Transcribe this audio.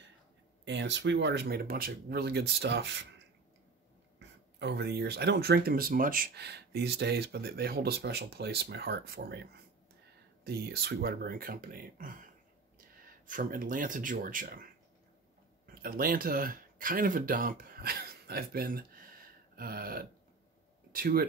And Sweetwater's made a bunch of really good stuff over the years. I don't drink them as much these days, but they hold a special place in my heart for me. The Sweetwater Brewing Company from Atlanta, Georgia. Atlanta, kind of a dump. I've been to it.